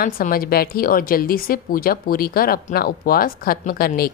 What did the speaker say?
समझ बैठी और जल्दी से पूजा पूरी कर अपना उपवास खत्म करने।